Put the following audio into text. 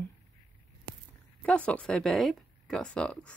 Gut socks though, babe. Gut socks.